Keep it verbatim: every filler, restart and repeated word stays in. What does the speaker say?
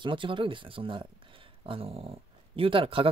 気持ち悪いですね、そんな、あの、言うたら科学。